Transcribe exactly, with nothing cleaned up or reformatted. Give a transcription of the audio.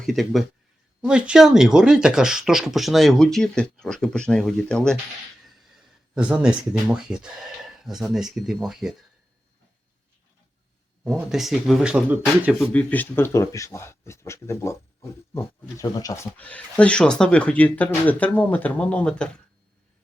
Якби воно й тяне, і горить, така ж трошки починає гудіти, трошки починає гудіти, але за низький димохід. За низький димохід. О, десь якби вийшла повітря, більш температура пішла. Десь трошки де була. Ну, повітря одночасно. Значить, що у нас на виході термометр, манометр.